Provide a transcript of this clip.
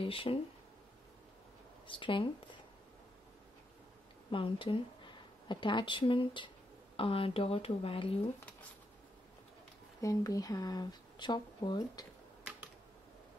Strength, mountain, attachment, door to value. Then we have chop wood.